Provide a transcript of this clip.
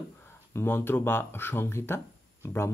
মন্ত্র বা সংহিতা।